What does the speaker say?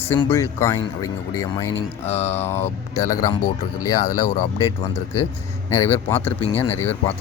Simple coin அப்படிங்கக்கூடிய mining Telegram boat இருக்கு இல்லையா, அதில் ஒரு அப்டேட் வந்திருக்கு. நிறைய பேர் பார்த்துருப்பீங்க, நிறைய பேர்.